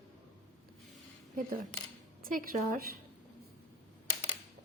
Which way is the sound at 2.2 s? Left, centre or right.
Right.